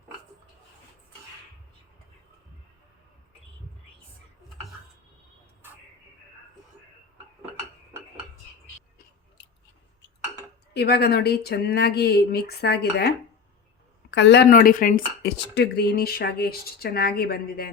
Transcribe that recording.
ಇವಾಗ ನೋಡಿ, ಚೆನ್ನಾಗಿ ಮಿಕ್ಸ್ ಆಗಿದೆ. ಕಲರ್ ನೋಡಿ ಫ್ರೆಂಡ್ಸ್, ಎಷ್ಟು ಗ್ರೀನಿಶ್ ಆಗಿ ಎಷ್ಟು ಚೆನ್ನಾಗಿ ಬಂದಿದೆ.